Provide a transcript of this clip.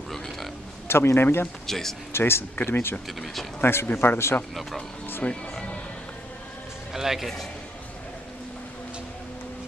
Real good time. Tell me your name again. Jason. Jason, good to meet you. Good to meet you. Thanks for being part of the show. No problem. Sweet. I like it.